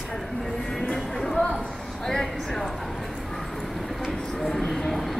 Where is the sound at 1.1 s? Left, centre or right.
Centre.